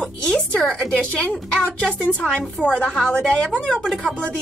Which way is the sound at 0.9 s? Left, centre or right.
Centre.